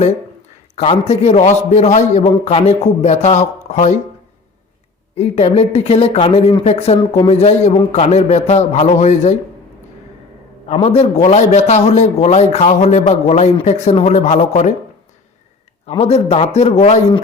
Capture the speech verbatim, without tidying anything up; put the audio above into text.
কান থেকে রস বের হয় এবং কানে খুব ব্যথা হয়। এই ট্যাবলেটটি খেলে কানের ইনফেকশন কমে যায় এবং কানের ব্যথা ভালো হয়ে যায়। আমাদের গলায় ব্যথা হলে, গলায় ঘা হলে বা গলায় ইনফেকশন হলে ভালো করে। আমাদের দাঁতের গোড়ায়।